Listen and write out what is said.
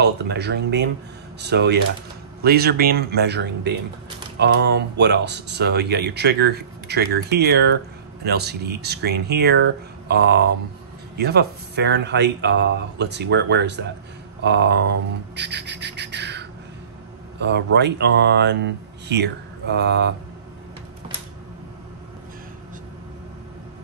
Call it the measuring beam. So yeah, laser beam, measuring beam. What else? So you got your trigger here, an LCD screen here. You have a Fahrenheit, let's see, where is that? Right on here.